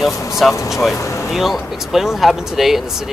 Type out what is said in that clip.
Neil from South Detroit. Neil, explain what happened today in the city.